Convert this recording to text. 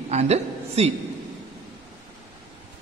And C.